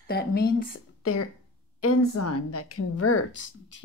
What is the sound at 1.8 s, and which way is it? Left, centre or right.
A woman's voice, left.